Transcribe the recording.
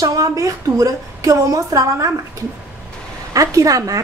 Uma abertura que eu vou mostrar lá na máquina. Aqui na máquina.